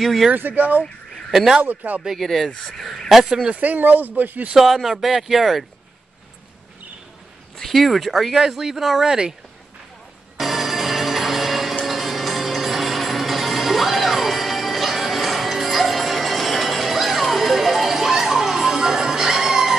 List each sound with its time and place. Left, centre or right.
0.0 s speech: centre
0.3 s speech: right
1.3 s speech: centre
1.6 s speech: right
2.2 s speech: centre
3.5 s speech: right
4.6 s speech: centre
7.5 s speech: centre
10.3 s music: centre